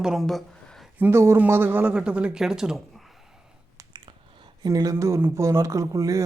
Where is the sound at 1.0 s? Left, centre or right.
Right.